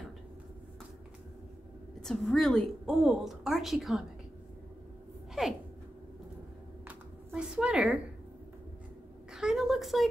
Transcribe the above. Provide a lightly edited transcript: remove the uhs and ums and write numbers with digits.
It's a really old Archie comic. Hey, my sweater kind of looks like